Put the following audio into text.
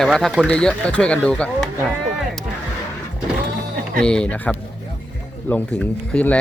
แต่ว่าถ้าคนเยอะๆก็ช่วยกันดูก็ได้ นี่นะครับ ลงถึงพื้นแล้ว